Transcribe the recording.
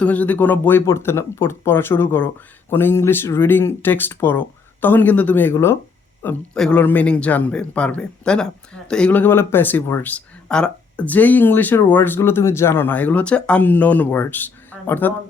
তুমি যদি কোনো বই পড়তে না পড়া শুরু করো, কোনো English reading text পড়ো, তখন কিন্তু তুমি এগুলোর মিনিং জানবে, পারবে, তাই না? তো এগুলোকে বলে প্যাসিভ ওয়ার্ডস। আর যেই ইংলিশের ওয়ার্ডসগুলো তুমি জানো না, এগুলো হচ্ছে আননোন ওয়ার্ডস, অর্থাৎ।